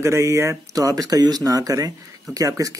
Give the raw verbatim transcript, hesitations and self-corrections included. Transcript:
रही है तो आप इसका यूज़ ना करें, क्योंकि आपके।